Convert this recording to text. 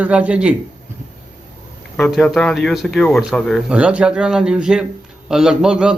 છે જી. રથયાત્રાના દિવસે કેવો વરસાદ રહેશે? રથયાત્રાના દિવસે લગભગ.